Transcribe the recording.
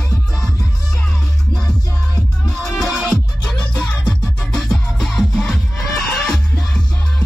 Not shy, not me.